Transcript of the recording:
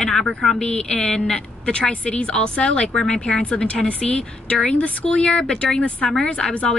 And Abercrombie in the Tri-Cities also, like where my parents live in Tennessee, during the school year, but during the summers I was always